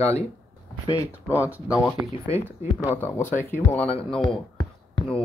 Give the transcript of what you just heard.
Ali. Feito, pronto, dá um ok aqui, feito. E pronto, ó. Vou sair aqui, vou lá no